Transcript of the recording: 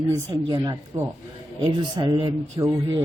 생겨났고 예루살렘 교회.